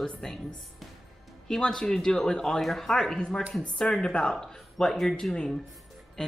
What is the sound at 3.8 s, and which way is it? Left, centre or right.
Speech, left.